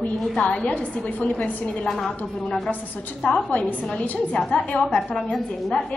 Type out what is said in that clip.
Qui in Italia gestivo i fondi pensioni della NATO per una grossa società, poi mi sono licenziata e ho aperto la mia azienda e